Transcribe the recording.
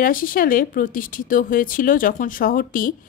সালে প্রতিষ্ঠিত হয়েছিল, যখন শহরটি